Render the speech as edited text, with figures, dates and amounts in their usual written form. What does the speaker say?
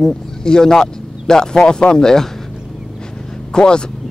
You're not that far from there. Of course,